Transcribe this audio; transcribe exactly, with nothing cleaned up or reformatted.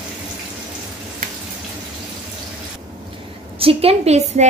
Chicken പീസിനെ.